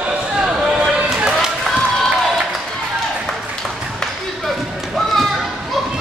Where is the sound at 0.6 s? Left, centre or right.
Centre.